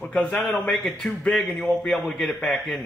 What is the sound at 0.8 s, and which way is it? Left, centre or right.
Speech, centre.